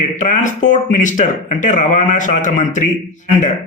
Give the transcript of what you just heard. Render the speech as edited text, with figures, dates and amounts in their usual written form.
Transport minister అంటే రవాణా శాఖ మంత్రి అండ్.